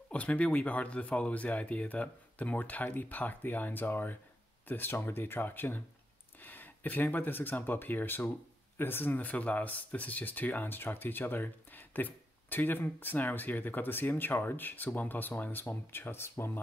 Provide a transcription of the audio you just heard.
What's maybe a wee bit harder to follow is the idea that the more tightly packed the ions are, the stronger the attraction. If you think about this example up here, so this isn't the full lattice, this is just two ions attract to each other. They've two different scenarios here. They've got the same charge, so 1 plus 1 minus 1 plus 1.